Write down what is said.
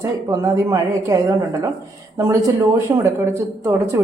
ഇപ്പോൾ ഒന്നാമത് ഈ മഴയൊക്കെ ആയതുകൊണ്ടുണ്ടല്ലോ, നമ്മൾ ഇച്ചിരി ലോഷൻ കൂടെ കുറച്ച് തുടച്ച്.